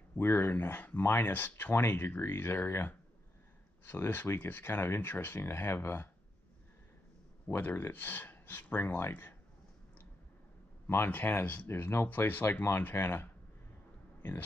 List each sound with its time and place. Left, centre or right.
0.2 s speech: left
7.5 s speech: left
11.1 s speech: left